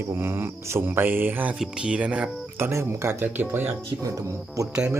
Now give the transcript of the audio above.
ผมสุ่มไป 50 ทีแล้วนะครับ ตอนแรกผมกะจะเก็บไว้อัดคลิปเนี่ยแต่ผมอดใจไม่